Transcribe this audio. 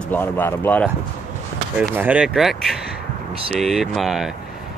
Blah, blah, blah, blah. There's my headache rack. You can see my